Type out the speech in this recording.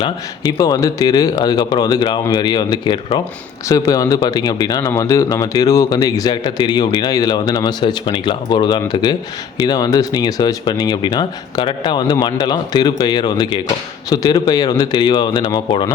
இப்போ வந்து தெரு, அதுக்கப்புறம் வந்து கிராமம் வரைய வந்து கேட்குறோம். ஸோ இப்போ வந்து பார்த்திங்க அப்படின்னா நம்ம வந்து நம்ம தெருவுக்கு வந்து எக்ஸாக்டாக தெரியும் அப்படின்னா இதில் வந்து நம்ம சர்ச் பண்ணிக்கலாம். இப்போ ஒரு உதாரணத்துக்கு இதை வந்து நீங்கள் சர்ச் பண்ணிங்க அப்படின்னா கரெக்டாக வந்து மண்டலம், தெரு பெயர் வந்து கேட்கும். ஸோ தெரு பெயர் வந்து தெளிவாக வந்து நம்ம போடணும்.